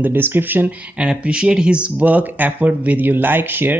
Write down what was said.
The description and appreciate his work effort with your like, share.